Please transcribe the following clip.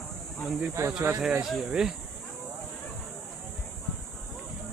મંદિર પહોંચવા થયા છીએ હવે.